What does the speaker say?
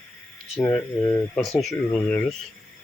İçine basınç uyguluyoruz.